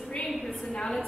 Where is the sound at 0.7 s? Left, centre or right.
Centre.